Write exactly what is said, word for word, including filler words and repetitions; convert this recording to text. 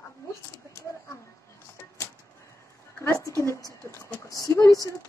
Обложку, которая... А, как раз таки на литературу. Такая красивая литература.